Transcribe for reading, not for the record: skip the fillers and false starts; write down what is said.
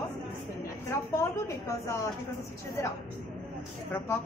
Tra poco che cosa succederà? Fra poco.